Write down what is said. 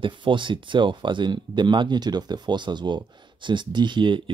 the force itself, as in the magnitude of the force as well, since D here